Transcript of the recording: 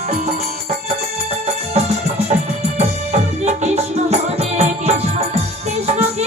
Hare Krishna Hare Krishna Krishna.